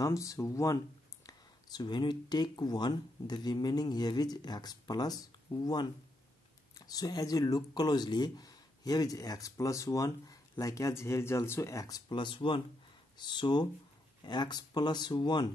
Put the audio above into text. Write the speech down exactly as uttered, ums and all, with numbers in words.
Becomes one. So when we take one, the remaining here is x plus one. So as you look closely, here is x plus one, like as here is also x plus one. So x plus one.